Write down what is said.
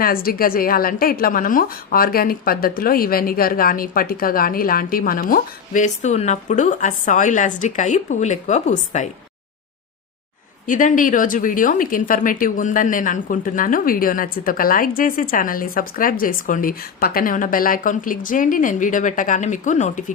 యాసిడిక్గా చేయాలంటే ఇట్లా మనము ఆర్గానిక్ పద్ధతిలో ఈ వెనిగర్ కానీ పటిక కానీ ఇలాంటివి మనము వేస్తూ ఉన్నప్పుడు ఆ సాయిల్ యాసిడిక్ అయ్యి పువ్వులు ఎక్కువ పూస్తాయి. ఇదండి ఈరోజు వీడియో. మీకు ఇన్ఫర్మేటివ్ ఉందని నేను అనుకుంటున్నాను. వీడియో నచ్చితే ఒక లైక్ చేసి ఛానల్ని సబ్స్క్రైబ్ చేసుకోండి. పక్కనే ఉన్న bell icon click చేయండి. నేను వీడియో పెట్టగానే మీకు నోటిఫికేషన్.